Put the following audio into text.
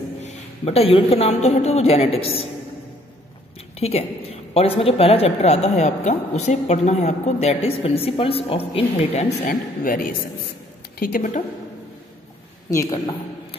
बेटा यूनिट का नाम तो है तो जेनेटिक्स, ठीक है। और इसमें जो पहला चैप्टर आता है आपका उसे पढ़ना है आपको, that is principles of inheritance and variations, ठीक है बेटा, ये करना है।